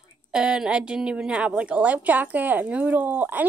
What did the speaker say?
And I didn't even have like a life jacket, a noodle, anything.